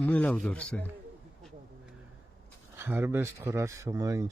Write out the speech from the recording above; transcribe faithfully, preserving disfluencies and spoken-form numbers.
লাউ ধরছে। হারভেস্ট করার সময়।